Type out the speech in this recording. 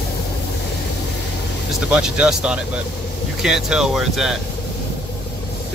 Just a bunch of dust on it, but you can't tell where it's at.